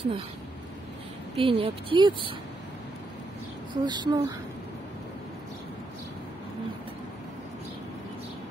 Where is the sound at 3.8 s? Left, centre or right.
Centre.